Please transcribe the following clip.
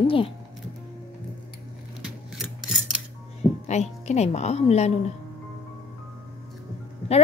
Nha. Đây, cái này mở không lên luôn nè. Nó.